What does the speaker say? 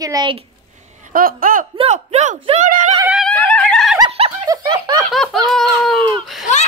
Your leg. Oh, oh, no, no, no, no, no, no, no, no, no!